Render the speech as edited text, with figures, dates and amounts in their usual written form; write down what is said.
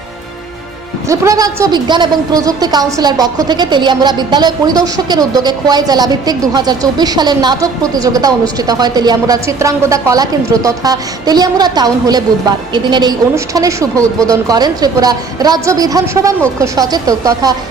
ত্রিপুরা রাজ্য বিজ্ঞান এবং প্রযুক্তি কাউন্সিলের পক্ষ থেকে তেলিয়ামুড়া বিদ্যালয় পরিদর্শকের উদ্যোগে খোয়াই জেলাভিত্তিক 2024 সালের নাটক প্রতিযোগিতা অনুষ্ঠিত হয় তেলিয়ামুড়া চিত্রাঙ্গদা কলাকেন্দ্র তথা তেলিয়ামুড়া টাউন হলে বুধবার। এদিনের এই অনুষ্ঠানে শুভ উদ্বোধন করেন ত্রিপুরা রাজ্য বিধানসভার মুখ্য সচেতক তথা